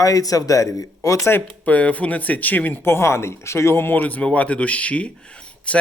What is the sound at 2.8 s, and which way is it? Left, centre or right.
Speech, left.